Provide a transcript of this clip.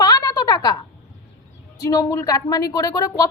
পান এত টাকা? তৃণমূল কাটমানি করে করে কত।